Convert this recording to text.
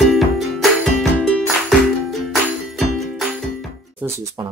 Use பண்ணலாம்.